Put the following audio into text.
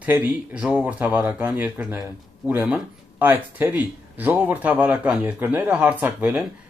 Թերի ժողովրդավարական երկրներ են։ Ուրեմն այդ թերի ժողովրդավարական երկրները հարձակվել են։